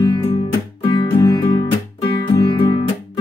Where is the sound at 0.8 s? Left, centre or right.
Centre.